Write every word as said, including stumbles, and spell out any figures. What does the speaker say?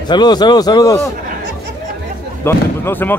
Saludos, saludos, saludos. Donde pues no se moje.